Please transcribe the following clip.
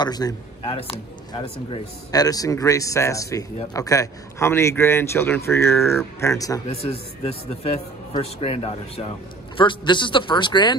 Daughter's name? Addison. Addison Grace. Addison Grace Sasfy. Yep. Okay. How many grandchildren for your parents now? This is the fifth, first granddaughter. So first, this is the first grand?